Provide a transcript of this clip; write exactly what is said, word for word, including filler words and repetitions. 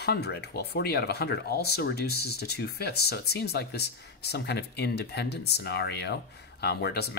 hundred. Well, forty out of a hundred also reduces to two-fifths, so it seems like this is some kind of independent scenario um, where it doesn't